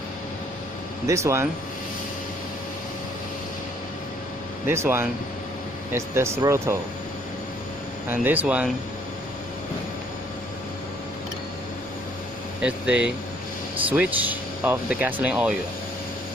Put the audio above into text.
This one is the throttle, and this one is the switch of the gasoline oil.